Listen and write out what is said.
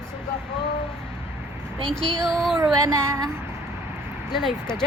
Busog ako. Thank you, Rowena. Nagla-live ka dyan?